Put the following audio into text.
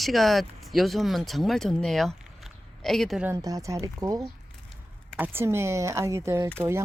날씨가 요즘은 정말 좋네요. 애기들은 다 잘 있고 아침에 아기들 또.